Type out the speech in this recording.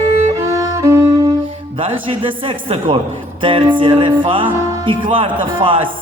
Далі йде секстакорд. Терція ре, фа і кварта фа.